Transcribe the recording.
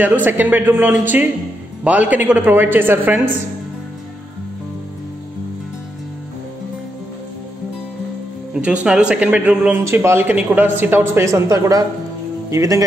Second బెడ్రూమ్లో నుంచి balcony కూడా ప్రొవైడ్ చేశారు ఫ్రెండ్స్. చూస్తున్నారు, సెకండ్ బెడ్రూమ్లో నుంచి బాల్కనీ కూడా, సిట్అవుట్ స్పేస్ అంతా కూడా ఈ విధంగా.